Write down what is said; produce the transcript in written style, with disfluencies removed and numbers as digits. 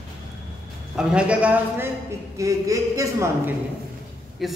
अब यहाँ क्या कहा उसने कि k के किस मान के लिए।